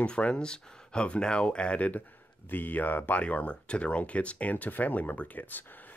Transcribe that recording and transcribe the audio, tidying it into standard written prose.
Friends have now added the body armor to their own kits and to family member kits.